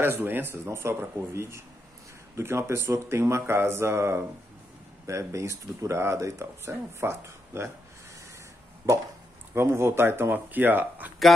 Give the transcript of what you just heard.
Doenças, não só para Covid, do que uma pessoa que tem uma casa, né, bem estruturada e tal. Isso é um fato, né? Bom, vamos voltar então aqui a